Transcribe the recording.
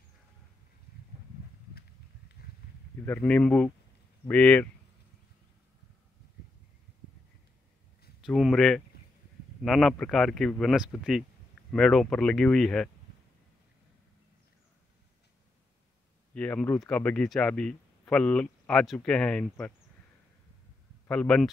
इधर नींबू, बेर, झूमरे, नाना प्रकार की वनस्पति मेड़ों पर लगी हुई है। ये अमरूद का बगीचा, अभी फल आ चुके हैं, इन पर फल बन।